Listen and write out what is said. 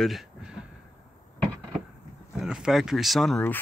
And a factory sunroof.